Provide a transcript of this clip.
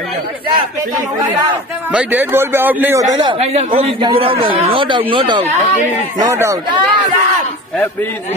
भाई dead ball पे out नहीं होता ना। Not out, not out, not out.